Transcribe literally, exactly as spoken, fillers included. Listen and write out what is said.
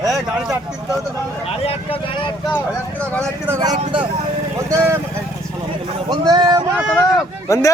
গাড়িটা আটকে দিতে হবে তো। গাড়ি আটকা, গাড়ি আটকা, গাড়ি আটকে দাও, গাড়ি আটকে দাও, গাড়ি আটকে দাও। বন্দে বন্দে মাতরম। বন্দে।